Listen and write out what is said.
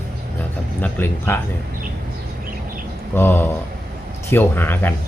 นะครับนักเลงพระเนี่ย ก็ เที่ยวหากัน